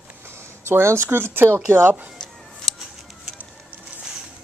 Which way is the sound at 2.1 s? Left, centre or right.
Centre.